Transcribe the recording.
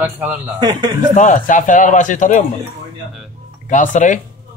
Kalırlar. Mustafa sen Fenerbahçe'yi tanıyor musun? Evet. Galatasaray'ı?